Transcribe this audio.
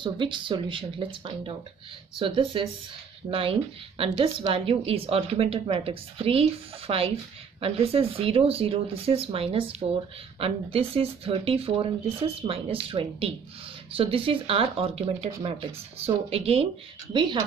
So which solution? Let's find out. So this is 9 and this value is augmented matrix 3, 5, and this is 0, 0, this is minus 4, and this is 34, and this is minus 20. So this is our augmented matrix. So again we have